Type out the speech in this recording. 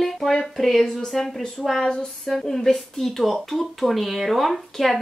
Poi ho preso sempre su ASOS un vestito tutto nero che è